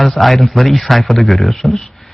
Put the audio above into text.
ayrıntıları ilk sayfada görüyorsunuz.